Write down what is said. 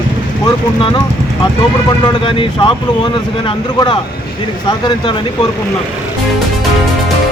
కోరుకుంటున్నాను. ఆ తోపుడు బండ్లోళ్ళు కానీ, షాపులు ఓనర్స్ కానీ అందరూ కూడా దీనికి సహకరించాలని కోరుకుంటున్నాను.